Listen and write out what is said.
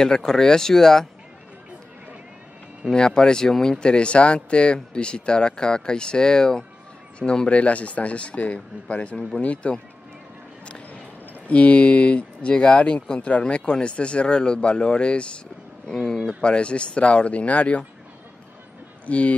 El recorrido de ciudad me ha parecido muy interesante, visitar acá Caicedo, el nombre de las estancias que me parece muy bonito, y llegar y encontrarme con este Cerro de los Valores me parece extraordinario. Y